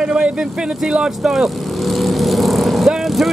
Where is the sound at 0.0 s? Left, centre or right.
Centre.